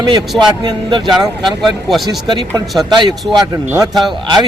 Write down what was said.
અમે 108ની અંદર જાણ કરવાની કોશિશ કરી, પણ છતાં 108 ન આવી.